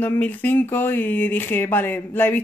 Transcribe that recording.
2005 y dije, vale, la he visto.